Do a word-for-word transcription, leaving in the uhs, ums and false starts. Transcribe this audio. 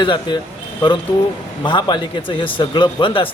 जाते, परंतु महापालिकेचं हे सगळं बंद असतं.